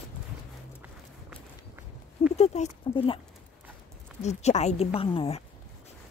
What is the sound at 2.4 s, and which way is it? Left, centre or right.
Speech, left.